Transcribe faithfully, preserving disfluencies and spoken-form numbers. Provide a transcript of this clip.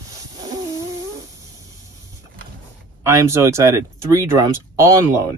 I am so excited. Three drums on loan.